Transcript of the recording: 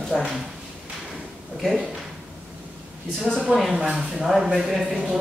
Time. Ok? E se você põe mais no final, ele vai ter um efeito.